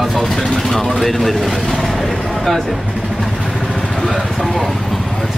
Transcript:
South സൈഡിലൊക്കെ വരും. ശരി, നല്ല സംഭവം.